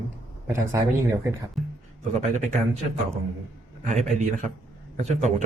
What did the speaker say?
ไปทางซ้ายก็ยิ่งเร็วขึ้นครับ ส่วนต่อไปจะเป็นการเชื่อมต่อของ RFID นะครับ การเชื่อมต่อวงจ